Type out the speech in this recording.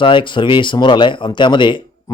एक सर्वे समोर आला आहे आणि त्यामध्ये.